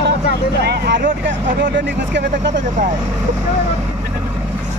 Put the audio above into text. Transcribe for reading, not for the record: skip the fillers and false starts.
आ road नहीं घुस के तऽ कतऽ जेतै?